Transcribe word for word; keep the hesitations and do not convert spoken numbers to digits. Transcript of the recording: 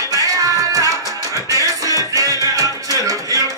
Ba Yàlla di séddale ab cëram.